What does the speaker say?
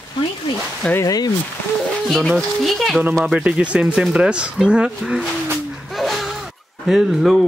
है दोनों माँ बेटी की same same dress. Hello.